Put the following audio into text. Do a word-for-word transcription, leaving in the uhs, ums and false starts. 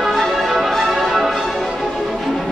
(no speech)